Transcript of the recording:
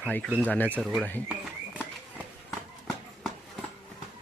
हा इकडून जाण्याचा रोड आहे.